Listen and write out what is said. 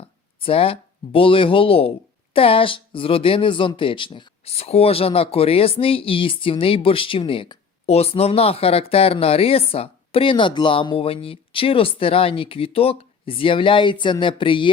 Це болиголов, теж з родини зонтичних, схожа на корисний і їстівний борщівник. Основна характерна риса: при надламуванні чи розтиранні квіток з'являється неприємний.